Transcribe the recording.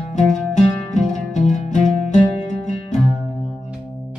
(no speech)